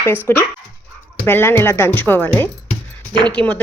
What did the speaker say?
వేసుకుని బెల్లాన్ని ఇలా దంచుకోవాలి. దీనికి ముద్ద.